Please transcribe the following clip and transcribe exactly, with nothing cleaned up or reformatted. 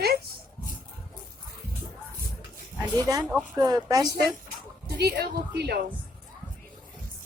En die dan ook uh, per stuk? drie euro kilo.